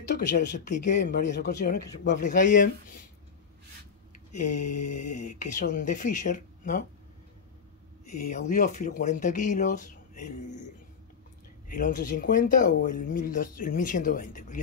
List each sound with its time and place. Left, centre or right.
0.1 s speech: left
4.3 s speech: left
8.3 s speech: left
11.7 s speech: left